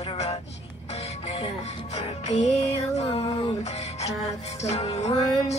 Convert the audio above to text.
Never be alone, have someone.